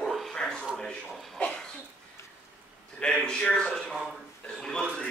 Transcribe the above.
Transformational moments. Today we share such a moment as we look to the